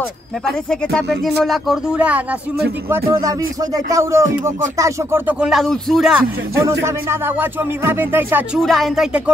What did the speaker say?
Me parece que está perdiendo la cordura. Nací un 24 de abril, soy de Tauro. Y vos cortás, yo corto con la dulzura. Vos no sabes nada, guacho, mi rap entra y tachura. Entra y te corta.